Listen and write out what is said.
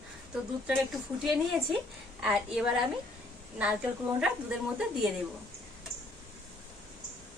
তো দুধটাকে একটু ফুটিয়ে নিয়েছি, আর এবার আমি নারকেল কুড়োটা দুধের মধ্যে দিয়ে দেব।